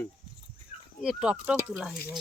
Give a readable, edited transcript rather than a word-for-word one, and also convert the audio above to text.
এ top top তোলা হয়ে যায়।